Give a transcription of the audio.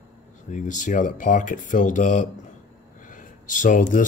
So you can see how that pocket filled up. So this